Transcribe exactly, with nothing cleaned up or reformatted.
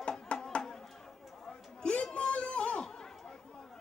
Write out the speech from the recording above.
Ikpolu.